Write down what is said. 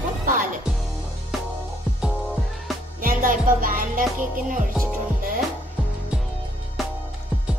പാല്. ഞാൻ എന്താ ഇപ്പൊ വാനില കേക്കിന് ഒഴിച്ചിട്ടുണ്ട്.